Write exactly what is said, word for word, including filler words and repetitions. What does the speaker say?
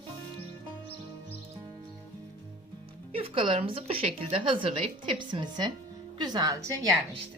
Yufkalarımızı bu şekilde hazırlayıp tepsimize güzelce yerleştirelim.